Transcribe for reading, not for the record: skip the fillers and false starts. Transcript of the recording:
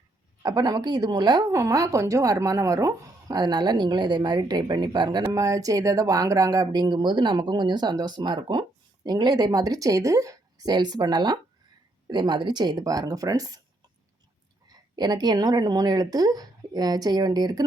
அப்போ நமக்கு இது மூலமாக கொஞ்சம் வருமானம் வரும். அதனால் நீங்களும் இதே மாதிரி ட்ரை பண்ணி பாருங்கள். நம்ம செய்ததை வாங்குறாங்க அப்படிங்கும்போது நமக்கும் கொஞ்சம் சந்தோஷமாக இருக்கும். நீங்களும் இதே மாதிரி செய்து சேல்ஸ் பண்ணலாம். இதே மாதிரி செய்து பாருங்கள் ஃப்ரெண்ட்ஸ். எனக்கு இன்னும் 2-3 எழுத்து செய்ய வேண்டியிருக்கு.